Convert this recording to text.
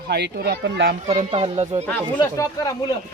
हाईटवर आपण लांबपर्यंत हल्ला जो आहे तो करू शकतो. मुलं स्टॉप करा मुलं.